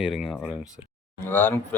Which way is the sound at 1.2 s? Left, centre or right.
Centre.